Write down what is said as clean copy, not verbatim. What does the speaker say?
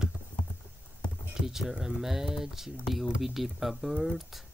Teacher image, DOB, date of birth.